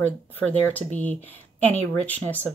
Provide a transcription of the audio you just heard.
for there to be any richness of